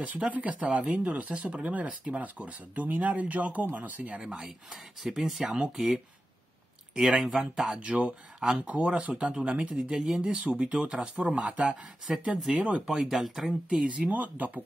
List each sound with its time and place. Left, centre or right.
0.0 s speech: right
4.2 s speech: centre
7.2 s speech: centre
7.8 s speech: right
8.4 s speech: centre
8.6 s speech: right
10.3 s speech: right
11.7 s speech: centre
13.8 s speech: right